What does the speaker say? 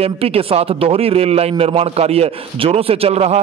MP के साथ दोहरी रेल लाइन निर्माण कार्य जोरों से चल रहा।